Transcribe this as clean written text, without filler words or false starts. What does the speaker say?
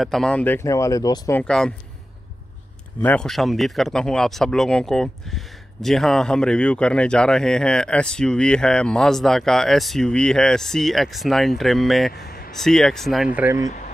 तमाम देखने वाले दोस्तों का मैं खुशामदीद करता हूं आप सब लोगों को। जी हाँ, हम रिव्यू करने जा रहे हैं, SUV है, माज़दा का SUV है, CX-9 trim में, CX-9 trim.